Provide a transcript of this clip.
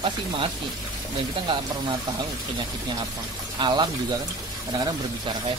Pasti mati, dan kita nggak pernah tahu penyakitnya apa. Alam juga kan kadang-kadang berbicara kayak.